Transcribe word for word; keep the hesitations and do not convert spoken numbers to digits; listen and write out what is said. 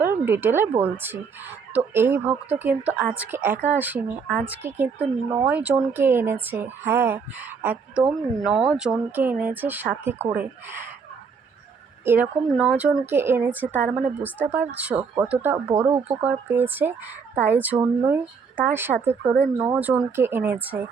ডিটেলে বলছি। তো এই ভক্ত কিন্তু আজকে একা আসেনি, আজকে কিন্তু নয় জনকে এনেছে। হ্যাঁ, একদম ন জনকে এনেছে সাথে করে। এরকম নজনকে এনেছে, তার মানে বুঝতে পারছো কতটা বড় উপকার পেয়েছে, তাই জন্যই তার সাথে করে নজনকে এনেছে।